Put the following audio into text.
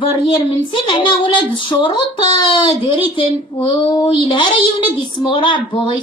Yir imensi, meɛna ula d ccuruṭ diri-ten. Ur yelha ara yiwen ad yessemɣer aɛebbuḍ-is.